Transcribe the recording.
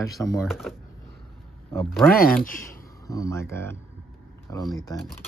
Somewhere. A branch? Oh my God. I don't need that.